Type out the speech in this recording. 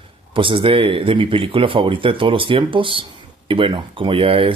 Pues es de mi película favorita de todos los tiempos. Y bueno, como ya es.